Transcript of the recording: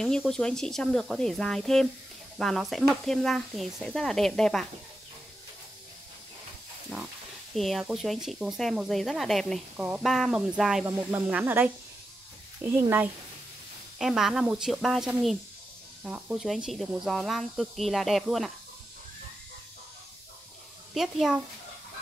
Nếu như cô chú anh chị chăm được có thể dài thêm và nó sẽ mập thêm ra thì sẽ rất là đẹp đẹp ạ. Đó. Thì cô chú anh chị cùng xem một giày rất là đẹp này, có 3 mầm dài và một mầm ngắn ở đây. Cái hình này em bán là 1.300.000. Đó, cô chú anh chị được một giò lan cực kỳ là đẹp luôn ạ. Tiếp theo.